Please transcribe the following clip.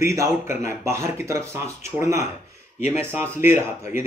Breathe out करना है, बाहर की तरफ सांस छोड़ना है। ये मैं सांस ले रहा था, ये।